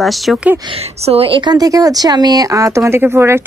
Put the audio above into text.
আসছে। ওকে, সো এখান থেকে হচ্ছে আমি তোমাদেরকে প্রোডাক্ট।